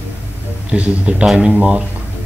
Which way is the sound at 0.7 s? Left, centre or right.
Centre.